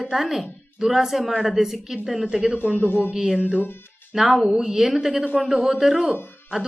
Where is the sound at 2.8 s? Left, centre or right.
Left.